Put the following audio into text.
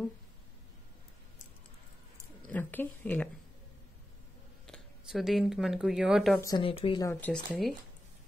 Okay, ఇలా. So దీనికి మనకు ఇయర్ టాప్స్ అనేటివి ఇలా వచ్చేస్తాయి.